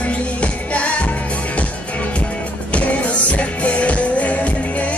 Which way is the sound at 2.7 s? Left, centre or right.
Left.